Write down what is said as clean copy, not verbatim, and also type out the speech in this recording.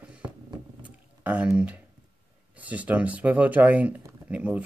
And it's just on a swivel joint and it moves.